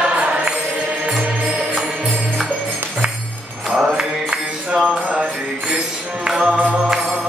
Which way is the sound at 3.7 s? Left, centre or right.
Centre.